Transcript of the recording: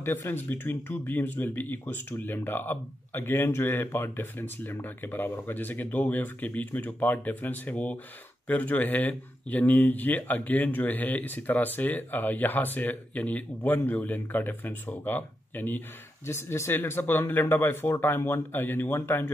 Difference between two beams will be equals to lambda. अब again जो है path difference lambda के बराबर होगा, जैसे कि दो वेव के बीच में जो पाथ डिफरेंस है वो फिर जो है यानी ये अगेन जो है इसी तरह से यहाँ से यानी वन वेवलेंथ का डिफरेंस होगा, यानी जैसे let suppose हमने lambda by 4 time one यानी वन टाइम।